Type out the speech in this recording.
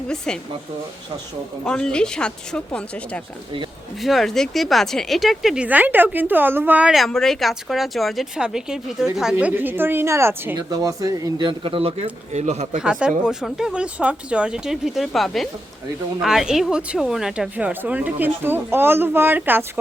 Same. মাত্র 750। Only 750 টাকা। Viewers, দেখতেই পাচ্ছেন, এটা একটা ডিজাইনটাও কিন্তু all over embroidery কাজ করা, জর্জেট ফ্যাব্রিকের ভিতরে থাকবে, ভিতরে ইনার আছে। ইনার দেওয়া আছে ইন্ডিয়ান ক্যাটালগের। এই হলো হাতা কাজ হাতার করা। পোর্শনটা, এগুলো সফট জর্জেটের ভিতরে পাবেন। আর এটা ওড়না। আর এই হচ্ছে ওড়নাটা ভিউয়ার্স, ওড়নাটা কিন্তু অল ওভার কাজ।